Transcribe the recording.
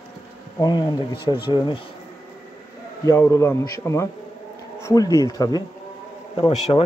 Onun yanındaki çerçevemiz yavrulanmış ama full değil tabi. Yavaş yavaş.